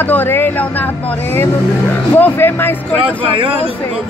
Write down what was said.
Adorei, Leonardo Moreno. Vou ver mais coisas sobre você.